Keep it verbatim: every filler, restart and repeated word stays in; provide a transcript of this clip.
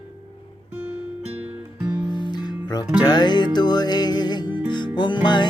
ปลอบใจตัวเอง ว่าไม่